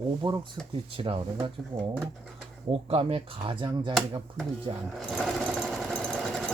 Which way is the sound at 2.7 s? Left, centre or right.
Right.